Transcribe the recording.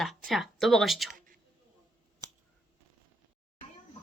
자, 넘어가시죠.